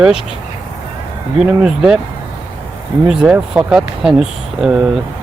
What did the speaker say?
Köşk günümüzde müze fakat henüz.